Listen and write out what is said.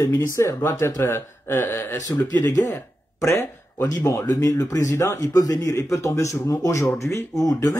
Les ministères doivent être sur le pied de guerre, prêts. On dit, bon, le président, il peut venir, il peut tomber sur nous aujourd'hui ou demain.